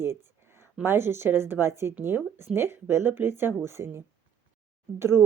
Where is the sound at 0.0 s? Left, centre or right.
Right.